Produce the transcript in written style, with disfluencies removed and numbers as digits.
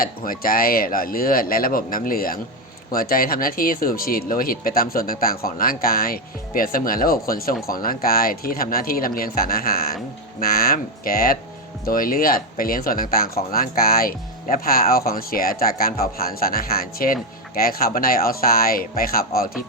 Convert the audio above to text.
หัวใจ หลอดเลือด และระบบน้ำเหลือง หัวใจทำหน้าที่สูบฉีดโลหิตไปตามส่วนต่างๆของร่างกาย เปรียบเสมือนระบบขนส่งของร่างกายที่ทำหน้าที่ลำเลียงสารอาหาร น้ำ แก๊ส โดยเลือดไปเลี้ยงส่วนต่างๆของร่างกาย และพาเอาของเสียจากการเผาผลาญสารอาหาร เช่น แก๊สคาร์บอนไดออกไซด์ไปขับออกที่